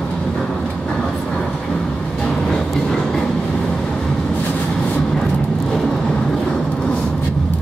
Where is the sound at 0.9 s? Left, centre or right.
Centre.